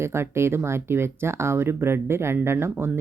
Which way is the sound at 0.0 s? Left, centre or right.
Right.